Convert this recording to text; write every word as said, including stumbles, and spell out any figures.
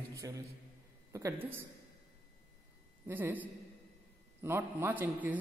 Actually, look at this. This is not much increase.